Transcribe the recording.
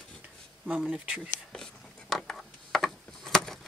Moment of truth.